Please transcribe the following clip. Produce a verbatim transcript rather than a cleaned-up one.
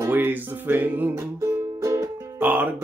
Always the fame. Autograph.